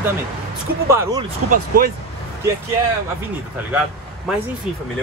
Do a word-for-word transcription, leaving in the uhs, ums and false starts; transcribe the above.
Também. Desculpa o barulho, desculpa as coisas, que aqui é avenida, tá ligado? Mas enfim, família.